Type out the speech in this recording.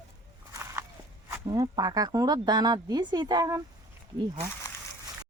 পাকা কুমড়োর দানা দিয়েছি, তা এখন কি হয়।